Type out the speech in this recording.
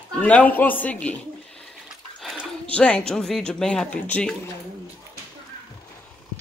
Não consegui. Gente, um vídeo bem rapidinho.